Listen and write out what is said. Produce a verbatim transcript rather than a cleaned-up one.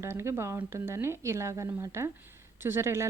బాగుంటుందని ఇలాగనమాట. చూసారా ఇలా.